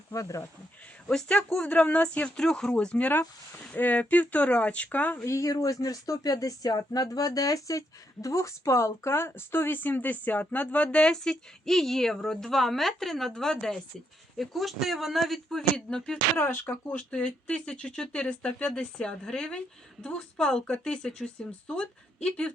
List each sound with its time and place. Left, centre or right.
0.1 s speech: left
1.0 s speech: centre
5.1 s speech: left; by 10.8 s centre
10.9 s speech: centre
16.4 s speech: left
17.1 s speech: centre